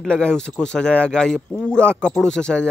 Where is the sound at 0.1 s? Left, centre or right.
Centre.